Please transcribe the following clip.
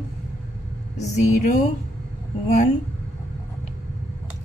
0 1.